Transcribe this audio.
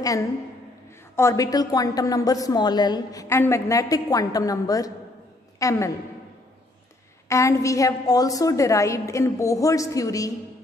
N, orbital quantum number small l and magnetic quantum number ml. And we have also derived in Bohr's theory.